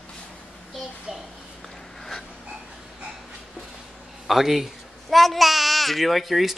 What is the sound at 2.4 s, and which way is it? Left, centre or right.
Dog, right.